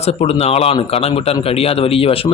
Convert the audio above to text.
പ്രയാസപ്പെടുന്ന ആളാണ്, കടം വീട്ടാൻ കഴിയാതെ വലിയ വിഷമ.